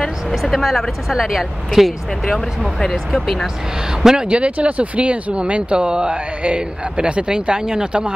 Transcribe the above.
Ese tema de la brecha salarial que existe entre hombres y mujeres, ¿qué opinas? Bueno, yo de hecho lo sufrí en su momento, pero hace 30 años no estamos